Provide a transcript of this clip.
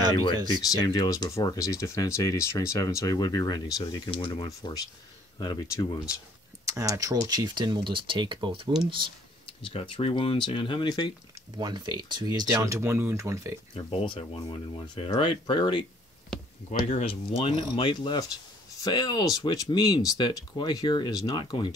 He would be same deal as before, because he's defense 80, strength 7, so he would be rending so that he can wound him on force. That'll be 2 wounds. Troll Chieftain will just take both wounds. He's got 3 wounds and how many fate? 1 fate. So he is down to 1 wound, 1 fate. They're both at 1 wound and 1 fate. All right, priority. Gwaihir has 1 might left. Fails, which means that Gwaihir is not going